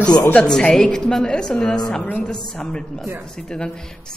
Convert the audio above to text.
Da zeigt man es und in der Sammlung, das sammelt man. Ja. Das ist ja dann, das